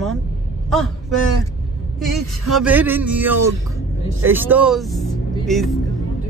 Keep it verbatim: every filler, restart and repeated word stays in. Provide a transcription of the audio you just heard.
Ah be, hiç haberin yok. Eş dost biz.